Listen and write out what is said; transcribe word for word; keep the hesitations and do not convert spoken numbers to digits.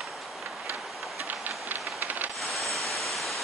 (no speech)